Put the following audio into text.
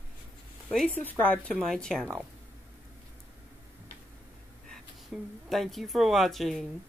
Please subscribe to my channel. Thank you for watching.